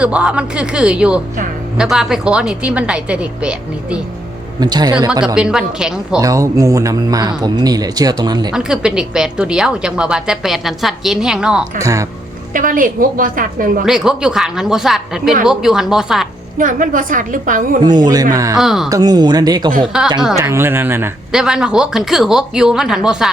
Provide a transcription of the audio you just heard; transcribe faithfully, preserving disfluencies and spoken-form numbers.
บ่มันคือคืออยู่ ค่ะ แต่ว่าไปขอนี่ที่มันได้แต่เด็กแปดนี่ติ มันใช่แล้ว ซึ่งมันก็เป็น แหละป้าหลอน วันแข็งพอ แล้วงูนะมันมา อืม ผมนี่แหละเชื่อตรงนั้นแหละ มันคือเป็นเด็กแปดตัวเดียวจังว่าว่าแต่แปดนั่นชัดเจนแห้งนอก ครับ แต่ว่าเลขหกบ่ชัดแม่นบ่ เลขหกอยู่ข้างหันบ่สัตว์เป็นหกอยู่หันบ่สัตว์ ย้อนมันบ่ชัดหรือเปล่างู งูเลยมา เออ ก็งูนั่นเด้ก็หกจังๆเลยนั่นน่ะนะ แต่วันมาหกขันคือหกอยู่มันหันบ่สัตว์